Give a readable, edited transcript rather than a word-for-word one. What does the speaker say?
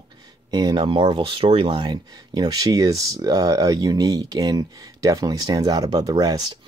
in a Marvel storyline, you know, she is unique and definitely stands out above the rest.